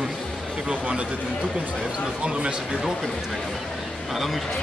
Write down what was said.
Ik wil gewoon dat dit een toekomst heeft en dat andere mensen het weer door kunnen ontwikkelen. Nou, dan moet je het.